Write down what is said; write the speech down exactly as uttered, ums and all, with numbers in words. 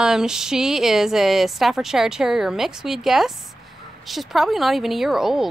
Um, she is a Staffordshire Terrier mix, we'd guess. She's probably not even a year old.